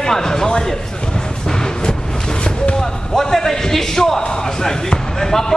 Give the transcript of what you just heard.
Маша, молодец. Вот это еще.